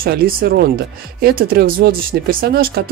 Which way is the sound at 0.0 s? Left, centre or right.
Right.